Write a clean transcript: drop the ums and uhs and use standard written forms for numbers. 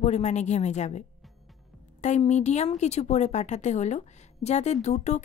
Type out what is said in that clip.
পরিমাণে ঘেমে যাবে। তাই মিডিয়াম কিছু পরে পাঠাতে হলো, যাতে দুটো।